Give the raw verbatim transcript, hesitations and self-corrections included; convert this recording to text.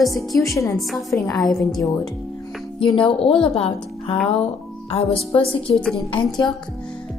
Persecution and suffering I have endured. You know all about how I was persecuted in Antioch.